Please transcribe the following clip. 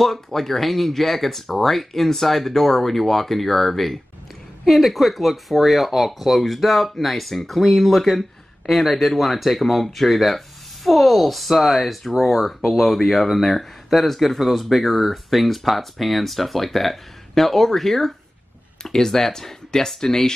Look like you're hanging jackets right inside the door when you walk into your RV. And a quick look for you, all closed up, nice and clean looking. And I did want to take a moment to show you that full-size drawer below the oven there. That is good for those bigger things, pots, pans, stuff like that. Now over here is that destination.